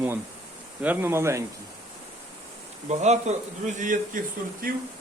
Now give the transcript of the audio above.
Лимон. Наверно, маленький. Багато, друзі, є таких сортів.